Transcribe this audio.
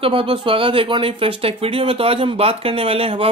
आपका बहुत बहुत स्वागत है एक और नई fresh take video में। तो आज हम बात करने वाले हैं।